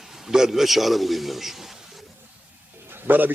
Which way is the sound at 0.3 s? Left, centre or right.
Centre.